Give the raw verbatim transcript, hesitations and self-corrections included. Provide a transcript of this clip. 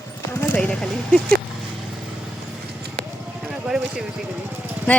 আমরা যাই না খালি, আমরা ঘরে বসে বসে করি। না।